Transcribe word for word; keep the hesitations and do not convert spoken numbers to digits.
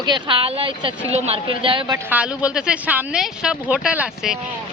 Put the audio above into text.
ওকে খালা ইচ্ছা ছিল মার্কেট যাবে, বাট খালু বলতেছে সামনে সব হোটেল আছে।